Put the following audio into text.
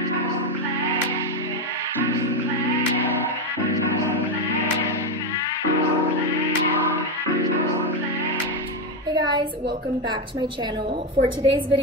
Hey guys, welcome back to my channel. For today's video,